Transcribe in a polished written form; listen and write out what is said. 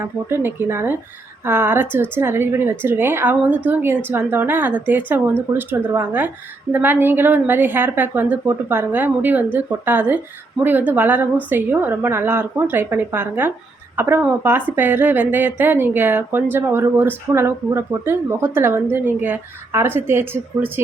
போட்டு இன்றைக்கி நான் அரைச்சி வச்சு நான் ரெடி பண்ணி வச்சுருவேன். அவங்க வந்து தூங்கி எழுந்திரிச்சி வந்தோடனே அதை தேய்ச்சி அவங்க வந்து குளிச்சுட்டு வந்துடுவாங்க. இந்த மாதிரி நீங்களும் இந்த மாதிரி ஹேர் பேக் வந்து போட்டு பாருங்கள். முடி வந்து கொட்டாது, முடி வந்து வளரவும் செய்யும். ரொம்ப நல்லாயிருக்கும். ட்ரை பண்ணி பாருங்கள். அப்புறம் பாசிப்பயிறு வெந்தயத்தை நீங்கள் கொஞ்சமாக ஒரு ஸ்பூன் அளவுக்கு ஊற போட்டு முகத்தில் வந்து நீங்கள் அரைச்சி தேய்ச்சி குளிச்சி.